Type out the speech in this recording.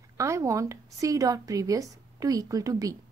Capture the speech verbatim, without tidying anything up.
I want c dot previous to equal to b.